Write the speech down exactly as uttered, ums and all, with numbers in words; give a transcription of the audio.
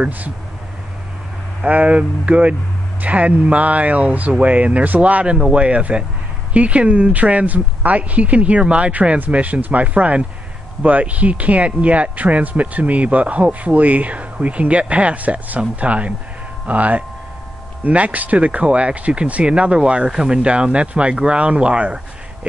A good ten miles away, and there's a lot in the way of it. He can trans I he can hear my transmissions, my friend, but he can't yet transmit to me, but hopefully we can get past that sometime. Uh, next to the coax, you can see another wire coming down. That's my ground wire.